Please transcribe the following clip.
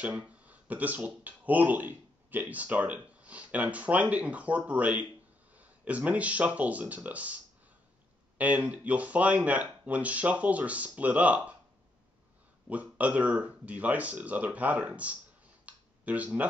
But this will totally get you started. And I'm trying to incorporate as many shuffles into this. And you'll find that when shuffles are split up with other devices, other patterns, there's nothing.